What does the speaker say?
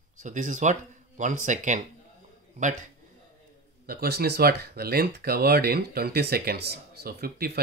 So this is what? 1 second. But the question is what? The length covered in 20 seconds. So 55.